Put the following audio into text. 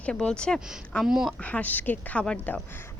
বলছে, আম্মু হাঁসকে খাবার দাও।